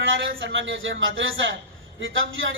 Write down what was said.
करणारे सन्माननीय जय म्हात्रे साहेब, प्रीतमजी आणि.